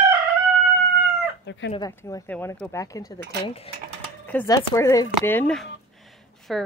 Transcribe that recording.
They're kind of acting like they want to go back into the tank because that's where they've been for